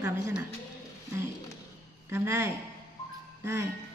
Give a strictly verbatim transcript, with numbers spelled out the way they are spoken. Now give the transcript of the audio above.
Cầm đây xem nào. Này, cầm đây. Đây.